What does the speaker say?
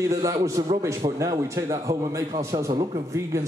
That was the rubbish, but now we take that home and make ourselves a look of vegan.